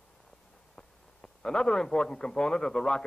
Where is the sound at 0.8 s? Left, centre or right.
Centre.